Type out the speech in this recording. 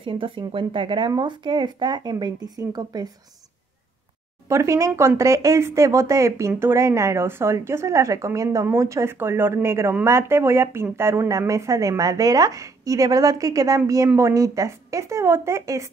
150 gramos que está en 25 pesos. Por fin encontré este bote de pintura en aerosol. Yo se las recomiendo mucho, es color negro mate. Voy a pintar una mesa de madera y de verdad que quedan bien bonitas. Este bote